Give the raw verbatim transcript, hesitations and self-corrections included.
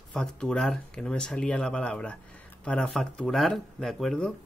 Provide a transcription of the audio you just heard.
facturar, que no me salía la palabra, para facturar, ¿de acuerdo?